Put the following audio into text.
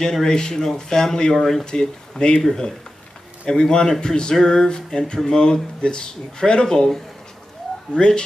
Generational, family-oriented neighborhood. And we want to preserve and promote this incredible, rich